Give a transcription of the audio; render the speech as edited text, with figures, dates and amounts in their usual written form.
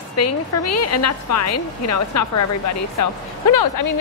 thing for me, and that's fine. You know, it's not for everybody. So who knows? I mean,